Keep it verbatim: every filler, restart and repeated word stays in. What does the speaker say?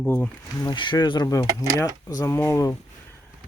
Було. Ну, що я зробив? Я замовив.